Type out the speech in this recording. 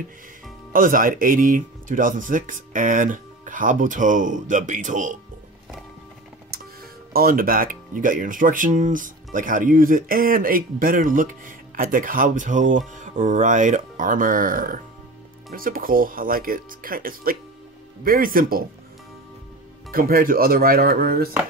Other side, AD 2006, and Kabuto the Beetle. On the back, you got your instructions, like how to use it, and a better look at the Kabuto Ride Armor. It's super cool. I like it. It's like very simple compared to other ride armors.